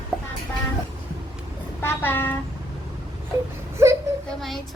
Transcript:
પાપા, પાપા, તમારી.